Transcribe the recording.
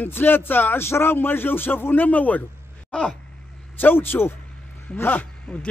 3/10 ما جاو شافونا ما والو. ها تو تشوف. ها.